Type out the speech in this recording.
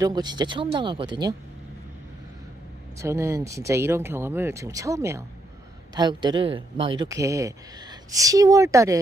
이런 거 진짜 처음 당하거든요. 저는 진짜 이런 경험을 지금 처음이에요. 다육들을 막 이렇게 10월 달에.